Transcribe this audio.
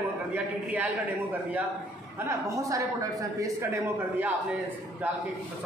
कर दिया, tea tree oil का डेमो कर दिया, है ना, बहुत सारे प्रोडक्ट्स हैं, पेस्ट का डेमो कर दिया आपने डाल के।